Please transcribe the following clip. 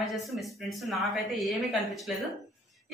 Damages, misprints నాకైతే ఏమీ కనిపించలేదు.